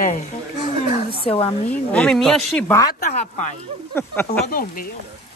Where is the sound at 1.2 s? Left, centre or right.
Left.